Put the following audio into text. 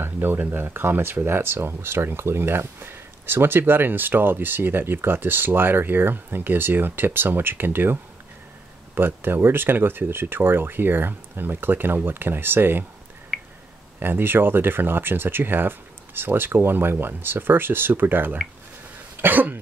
Note in the comments for that, so we'll start including that. So once you've got it installed, you see that you've got this slider here and gives you tips on what you can do. But we're just going to go through the tutorial here, and by clicking on what can I say, and these are all the different options that you have. So let's go one by one. So first is SuperDialer.